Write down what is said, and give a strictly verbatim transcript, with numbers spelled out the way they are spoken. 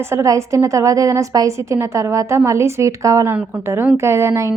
అసలు రైస్ తిన్న తర్వాత, ఏదైనా స్పైసీ తిన్న తర్వాత మళ్ళీ స్వీట్ కావాలనుకుంటారు. ఇంకా ఏదైనా.